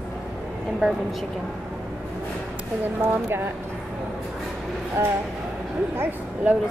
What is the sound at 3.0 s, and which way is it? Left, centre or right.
Speech, right.